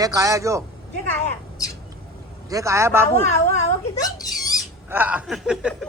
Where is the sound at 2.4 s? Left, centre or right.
Centre.